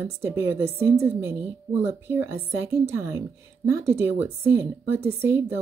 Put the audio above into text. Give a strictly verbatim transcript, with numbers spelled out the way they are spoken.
To bear the sins of many, will appear a second time, not to deal with sin, but to save those.